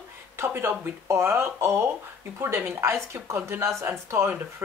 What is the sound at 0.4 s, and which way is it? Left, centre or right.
Speech, right.